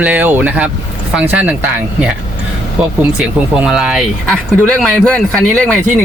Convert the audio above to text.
เร็วนะครับ ฟังก์ชันต่างๆ เนี่ย ควบคุมเสียงพวงมาลัยอ่ะมาดูเลขไมล์เพื่อน คันนี้เลขไมล์ที่